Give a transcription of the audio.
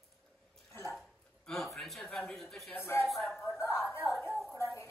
ಅಲ್ಲ, friends and family ಜೊತೆ share ಮಾಡಿ. ಮಾಡ್ಕೊಂಡು ಹಾಗೆ ಅವ್ರಿಗೆ ಕೂಡ ಹೇಳಿ.